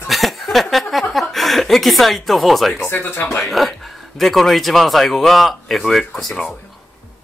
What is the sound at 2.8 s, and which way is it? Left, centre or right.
Speech, left.